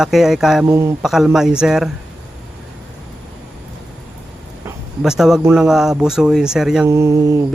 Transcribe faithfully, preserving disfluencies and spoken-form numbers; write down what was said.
Ay kaya mong pakalmain, sir. Basta wag mo lang aabusuin, sir, yung.